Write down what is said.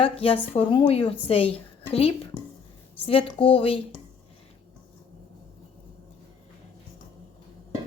Як я сформую цей хліб святковий.